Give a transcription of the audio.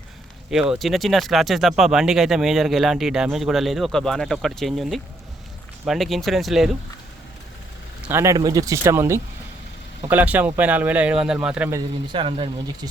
ఏవో చిన్న చిన్న స్క్రాచెస్ తప్ప బండికి అయితే మేజర్గా ఎలాంటి డ్యామేజ్ కూడా లేదు. ఒక బానట్ ఒక్కటి చేంజ్ ఉంది. బండికి ఇన్సూరెన్స్ లేదు. Android music system ఉంది. 1,34,700 మాత్రమే తిరిగింది sir. Android music system.